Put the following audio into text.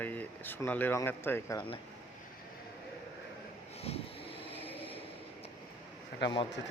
এই সোনালি রঙের তো এই কারণে। এটা মসজিদ।